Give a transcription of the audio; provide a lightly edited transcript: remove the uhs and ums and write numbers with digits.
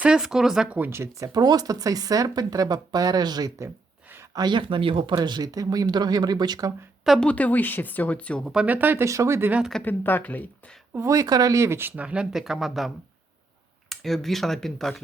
Це скоро закінчиться. Просто цей серпень треба пережити. А як нам його пережити, моїм дорогим рибочкам? Та бути вище всього цього. Пам'ятайте, що ви дев'ятка пентаклей. Ви королевична, гляньте, яка мадам. І обвішана пентаклями.